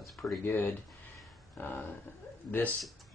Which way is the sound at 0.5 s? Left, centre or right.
Left.